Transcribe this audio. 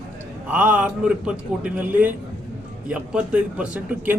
ಆ 620 ಕೋಟಿನಲ್ಲಿ 75% ಕೇಂದ್ರ.